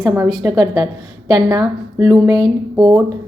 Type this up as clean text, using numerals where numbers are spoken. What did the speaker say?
समाविष्ट करतात. त्यांना लुमेन, पोट.